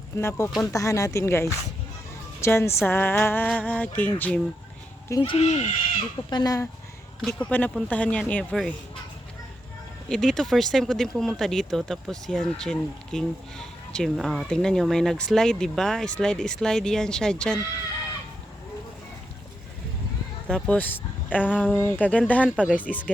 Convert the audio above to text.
Napupuntahan natin, guys. Diyan sa King Gym. King Gym yun eh. Hindi ko pa napuntahan yan ever eh. Eh dito first time ko din pumunta dito. Tapos yan, King Gym. Oh, tingnan nyo, may nag-slide, di ba? Slide, slide yan siya dyan. Tapos, ang kagandahan pa, guys, is